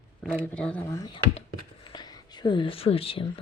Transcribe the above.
Burada biraz ama yaptım. Şöyle fırçamı.